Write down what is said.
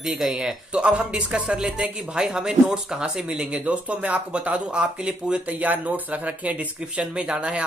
दी गई हैं। तो अब हम डिस्कस कर लेते हैं कि भाई हमें नोट्स कहां से मिलेंगे। दोस्तों मैं आपको बता दूं, आपके लिए पूरे तैयार नोट्स रख रखे हैं, डिस्क्रिप्शन में जाना है।